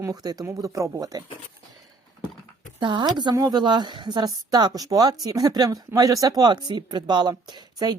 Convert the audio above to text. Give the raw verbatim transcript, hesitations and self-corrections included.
Допомогти, тому буду пробувати. Так, замовила зараз також по акції. Мене прям майже все по акції придбала. Цей.